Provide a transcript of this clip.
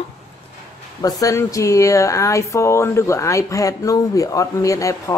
បើសិនជា iPhone ឬក៏ iPad នោះវាអត់មាន Apple។